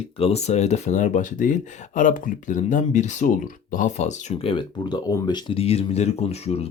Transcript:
Galatasaray'da Fenerbahçe değil, Arap kulüplerinden birisi olur. Daha fazla. Çünkü evet, burada 15'leri 20'leri konuşuyoruz.